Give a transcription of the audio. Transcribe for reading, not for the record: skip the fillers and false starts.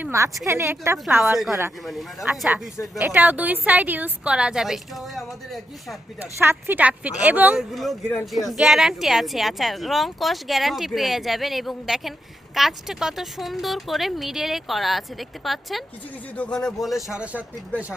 মাঝখানে একটা ফ্লাওয়ার করা। আচ্ছা, এটাও দুই সাইড ইউজ করা যাবে। আমাদের একই 7 ফিট 8 7 feet 8 fit এবং গ্যারান্টি আছে। গ্যারান্টি আছে। আচ্ছা, রং কস গ্যারান্টি পেয়ে যাবেন। এবং দেখেন কাজটা কত সুন্দর করে মিডলে করা আছে, দেখতে পাচ্ছেন। কিছু কিছু দোকানে বলে 7.5 ফিট বাই।